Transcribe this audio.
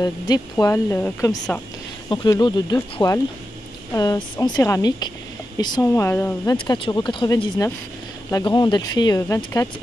Des poêles comme ça. Donc le lot de deux poêles en céramique. Ils sont à 24,99 €. La grande, elle fait 24.